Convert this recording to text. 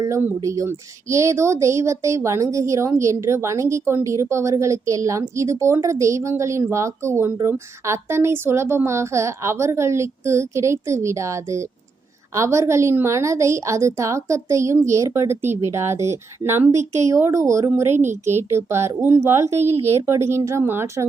முடியும். ஏதோ தெய்வத்தை வணங்குகிறோம் என்று வணங்கிக் கொண்டிருப்பவர்களுக்கெல்லாம் இது போன்ற தெய்வங்களின் வாக்கு ஒன்றும் அத்தனை சுலபமாக அவர்களுக்கு கிடைத்து விடாது. அவர்களின் மனதை அது தாக்கத்தையும் ஏற்படுத்தி விடாது. நம்பிக்கையோடு ஒரு முறை நீ கேட்டுப்பார். உன் வாழ்க்கையில் ஏற்படுகின்ற மாற்றங்கள்.